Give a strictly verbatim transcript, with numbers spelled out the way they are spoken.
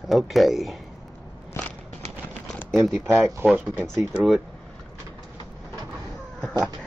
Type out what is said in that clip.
Okay. Empty pack, of course we can see through it.